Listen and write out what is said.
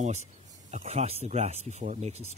Almost across the grass before it makes its